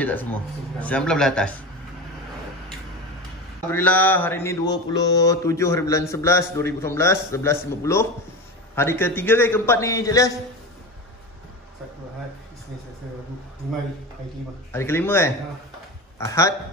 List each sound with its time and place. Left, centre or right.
0.0 s speech: centre
3.7 s mantra: centre
14.7 s mantra: centre